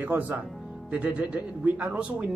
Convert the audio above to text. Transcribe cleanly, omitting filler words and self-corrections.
Because we and also we.